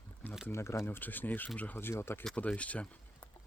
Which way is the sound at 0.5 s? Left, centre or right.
Left.